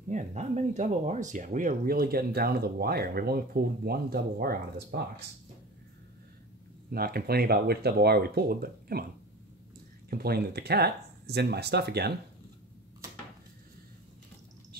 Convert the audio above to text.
Yeah, not many double R's yet. We are really getting down to the wire. We've only pulled one double R out of this box. Not complaining about which double R we pulled, but come on. Complaining that the cat is in my stuff again.